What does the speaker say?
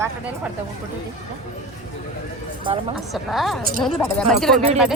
అక్కడ నిలబడతాము ఫోటో తీస్తా. అసలు నిలబడదా మధ్యలో నిలబడే.